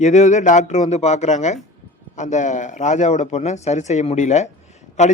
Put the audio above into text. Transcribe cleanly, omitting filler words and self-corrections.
எது எது டாக்டர் வந்து பார்க்குறாங்க, அந்த ராஜாவோட பொண்ணை சரி செய்ய முடியல.